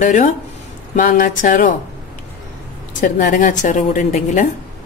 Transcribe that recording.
ഒരു മാങ്ങാച്ചാറോ ചെറുനാരങ്ങ അച്ചാറോ കൂടെ ഉണ്ടെങ്കിൽ.